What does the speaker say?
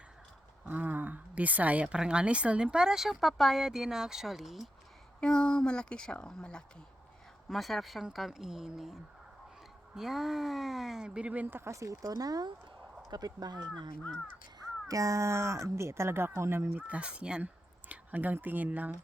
Ah, Bisaya. Parang anis lang din. Para siyang papaya din actually. Yung malaki siya, oh, malaki. Masarap siyang kainin. Yan. Binibenta kasi ito ng kapitbahay namin. Kaya hindi talaga ako namimitas yan. Hanggang tingin lang.